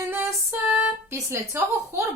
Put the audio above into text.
Несе. Після цього хор.